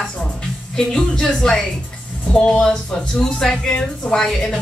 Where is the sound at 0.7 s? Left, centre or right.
Centre.